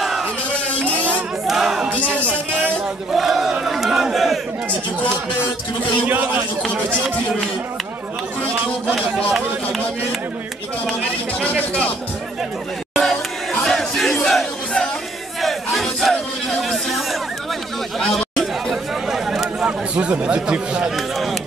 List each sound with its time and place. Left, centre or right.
0.5 s a sound: centre
1.5 s a sound: centre
3.1 s battle cry: centre
6.0 s a man's voice: right
8.9 s speech: centre
10.9 s speech: centre
12.9 s battle cry: centre
16.6 s a sound: centre
17.9 s chatter: centre